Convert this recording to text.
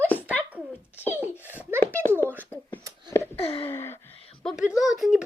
Ось таку на підложку. Бо підлога це ніби.